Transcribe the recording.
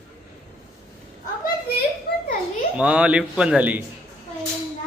आपण लिफ्ट पण झाली. मग लिफ्ट पण झाली. पहिल्यांदा.